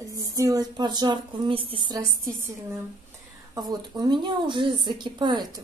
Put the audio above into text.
Сделать поджарку вместе с растительным. Вот, у меня уже закипает.